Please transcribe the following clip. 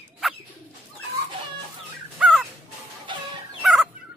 (no speech)